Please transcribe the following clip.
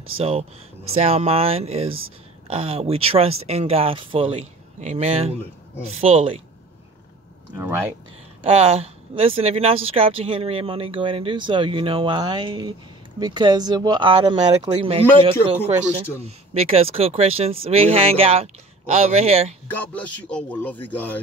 So sound mind is we trust in God fully. Amen. Fully. Fully. All right. Listen, if you're not subscribed to Henry and Monique, go ahead and do so. You know why? Because it will automatically make you a cool Christian. Because cool Christians, we hang out over here. God bless you all. We love you guys.